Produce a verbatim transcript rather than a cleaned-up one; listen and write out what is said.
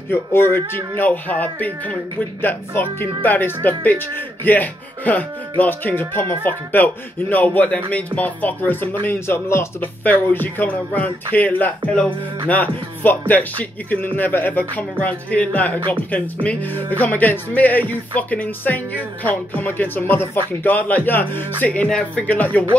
You already know how I be coming with that fucking baddest the bitch. Yeah, last king's upon my fucking belt. You know what that means, motherfucker. It means I'm last of the pharaohs. You coming around here like hello, nah, fuck that shit. You can never ever come around here like I got against me. You come against me, are you fucking insane? You can't come against a motherfucking god like yeah, sitting there thinking like you're.